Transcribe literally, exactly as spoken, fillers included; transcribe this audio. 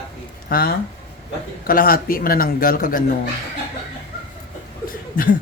Ha? Kalahati manananggal kag ano.